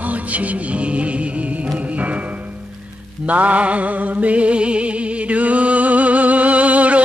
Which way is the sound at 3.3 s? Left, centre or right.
Right.